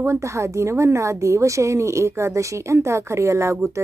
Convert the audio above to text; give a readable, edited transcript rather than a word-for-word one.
ದಿನವನ್ನ ದೇವಶಯನಿ ಏಕಾದಶಿ ಅಂತ ಕರೆಯಲಾಗುತ್ತದೆ.